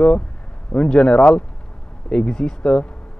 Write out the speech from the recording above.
Că, în general, există.